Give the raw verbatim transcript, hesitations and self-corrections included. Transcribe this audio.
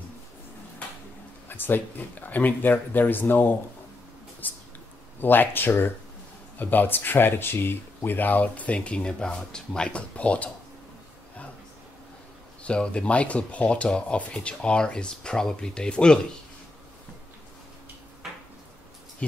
It's like, I mean, there there is no lecture about strategy without thinking about Michael Porter. Yeah. So the Michael Porter of H R is probably Dave Ulrich. He